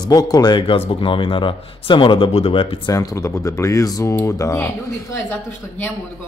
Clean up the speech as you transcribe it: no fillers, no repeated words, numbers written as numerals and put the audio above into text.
Zbog kolega, zbog novinara, sve mora da bude u epicentru, da bude blizu, da. Ne, ljudi, to je zato što njemu odgovara.